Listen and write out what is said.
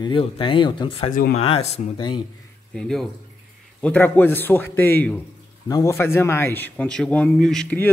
Entendeu? Tem, eu tento fazer o máximo, tem, entendeu? Outra coisa, sorteio. Não vou fazer mais. Quando chegou a 1000 inscritos,